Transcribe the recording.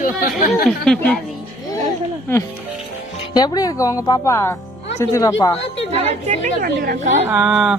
எப்படி இருக்கு உங்க பாப்பா? சித்தி பாப்பா. சென்னைக்கு வந்துக்கிறேன்க்கா. ஆ.